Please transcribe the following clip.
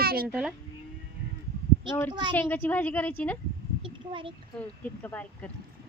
ना तुला गवारीची शेंगाची भाजी करायची ना? इतकं बारीक. तितकं बारीक कर.